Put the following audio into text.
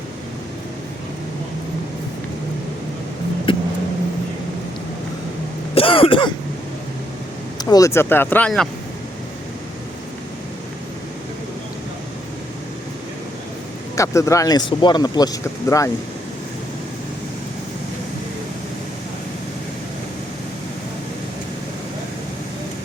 Вулиця Театральна. Катедральний собор на площі Катедральній.